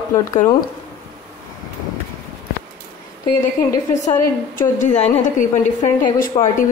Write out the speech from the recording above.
Upload करूँ। तो ये देखें डिफरेंट सारे जो डिज़ाइन है तकरीबन डिफरेंट है, कुछ पार्टी।